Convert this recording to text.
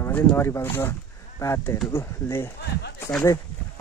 चाहिँ नरिवलको पातहरूले सबै।